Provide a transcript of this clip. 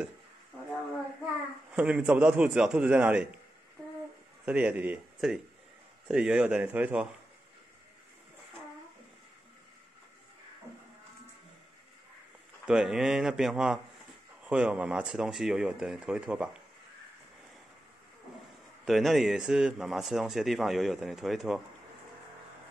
我找不到。你们找不到兔子啊？兔子在哪里？这里啊，弟弟，这里，这里油油的，你拖一拖。对，因为那边的话会有妈妈吃东西油油的，你拖一拖吧。对，那里也是妈妈吃东西的地方，油油的，你拖一拖。